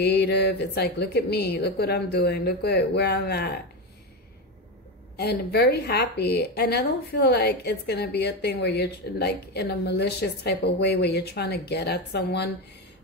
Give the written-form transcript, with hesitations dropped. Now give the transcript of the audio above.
It's like, look at me, look what I'm doing, look where I'm at. And very happy. And I don't feel like it's going to be a thing where you're like in a malicious type of way where you're trying to get at someone.